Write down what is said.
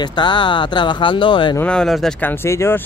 Está trabajando en uno de los descansillos.